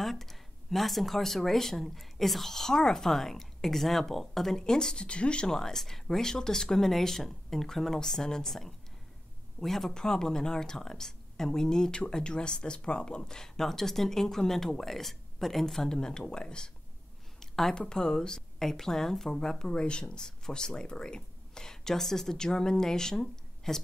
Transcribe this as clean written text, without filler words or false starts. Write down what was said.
Mass incarceration is a horrifying example of an institutionalized racial discrimination in criminal sentencing. We have a problem in our times, and we need to address this problem, not just in incremental ways, but in fundamental ways. I propose a plan for reparations for slavery. Just as the German nation has